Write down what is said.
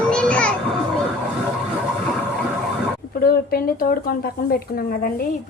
ఇప్పుడు పిండి తోడుకొని పక్కన పెట్టుకున్నాం కదండి.